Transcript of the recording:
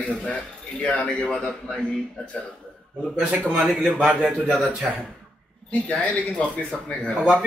नहीं होता है। इंडिया आने के बाद अपना ही अच्छा लगता है। मतलब पैसे कमाने के लिए बाहर जाए तो ज़्यादा अच्छा है। नहीं जाए, लेकिन वापस अपने घर। और वापस।